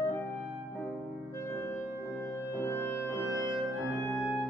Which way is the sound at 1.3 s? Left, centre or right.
Left.